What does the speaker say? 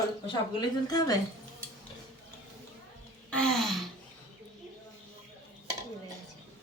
সবগুলোই তুলতে হবে।